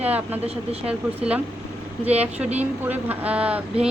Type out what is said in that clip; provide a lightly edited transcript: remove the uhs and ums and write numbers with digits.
আপনাদের সাথে শেয়ার করছিলাম যে 100 ডিম পরে ভেঙে।